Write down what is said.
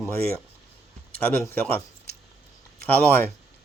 พอดีอะ แป๊บนึงเดี๋ยวก่อน อร่อย